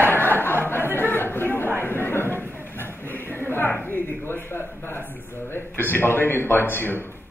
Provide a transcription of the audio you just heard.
Because it doesn't feel like it. Pa vidi, Gospa vas zove. You see, Our Lady invites you.